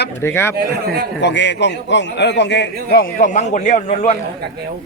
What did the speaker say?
สวัสดีครับ กล้องแกกล้องกล้องเออกล้องแกกล้องกล้องบังคนเดียวล้วนๆ